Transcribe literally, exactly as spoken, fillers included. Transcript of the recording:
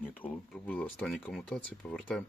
Магнітолу. Зробили останні комутації, повертаємо.